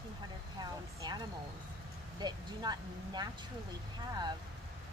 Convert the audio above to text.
1,500 pound animals that do not naturally have.